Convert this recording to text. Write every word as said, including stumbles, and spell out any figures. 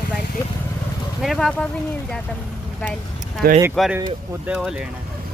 Mobile पे। मेरे पापा भी नहीं जाता मोबाइल। तो एक बार उदय वो लेना।